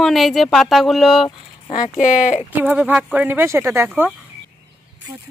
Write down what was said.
এই যে পাতাগুলো কে কিভাবে ভাগ করে নিবে সেটা দেখো।